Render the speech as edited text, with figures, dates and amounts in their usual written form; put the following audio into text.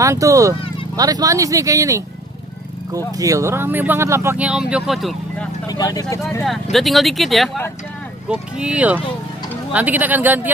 Mantul. Laris manis nih kayaknya nih. Gokil, rame banget lapaknya Om Joko tuh. Tinggal dikit aja. Udah tinggal dikit ya. Gokil. Nanti kita akan gantian.